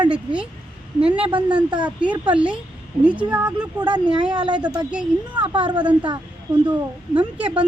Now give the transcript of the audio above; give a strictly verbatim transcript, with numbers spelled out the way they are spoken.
ಕಂಡಿದ್ವಿ. ನಿನ್ನೆ ಬಂದಂಥ ತೀರ್ಪಲ್ಲಿ ನಿಜವಾಗ್ಲೂ ಕೂಡ ನ್ಯಾಯಾಲಯದ ಬಗ್ಗೆ ಇನ್ನೂ ಅಪಾರವಾದಂಥ ಒಂದು ನಂಬಿಕೆ ಬಂದ.